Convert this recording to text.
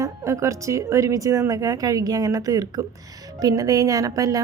കുറച്ച് ഒരുമിച്ച് നിന്നൊക്കെ കഴുകി അങ്ങനെ തീർക്കും. പിന്നെ ദേ ഞാനപ്പോൾ എല്ലാം.